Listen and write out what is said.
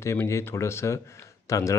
ते म्हणजे थोडंसं तांदळा.